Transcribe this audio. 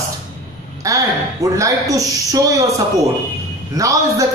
And would like to show your support, now is the